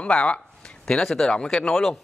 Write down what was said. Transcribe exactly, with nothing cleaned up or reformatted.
Vào á thì nó sẽ tự động nó kết nối luôn.